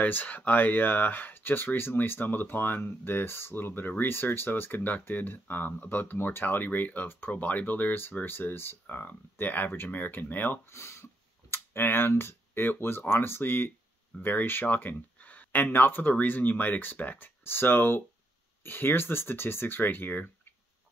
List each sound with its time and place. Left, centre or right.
0.0 s speech: left
10.7 s speech: left